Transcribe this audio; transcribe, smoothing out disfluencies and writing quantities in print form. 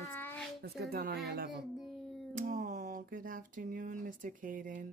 Let's get down on your level. Oh, good afternoon, Mr. Caden.